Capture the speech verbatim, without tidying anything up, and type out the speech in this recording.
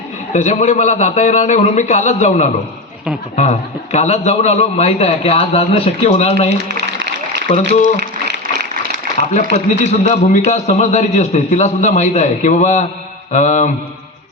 त्याच्यामुळे मला जाता येणार नाही म्हणून मी कालच जाऊन आलो. हां, कालच जाऊन आलो. माहीत आहे की आज जाणं शक्य होणार नाही, परंतु आपल्या पत्नीची सुद्धा भूमिका समजदारीची असते. तिला सुद्धा माहीत आहे की बाबा अं,